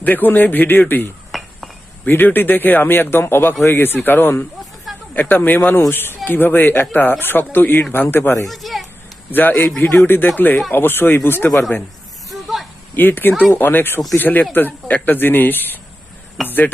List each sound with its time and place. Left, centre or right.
0.0 s speech: left
1.3 s glass: centre
2.0 s speech: left
8.4 s a child's voice: centre
9.3 s speech: left
12.3 s a sound: centre
13.0 s speech: left
16.4 s speech: centre